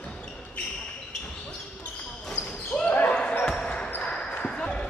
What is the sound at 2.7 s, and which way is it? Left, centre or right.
Basketball bounce, centre.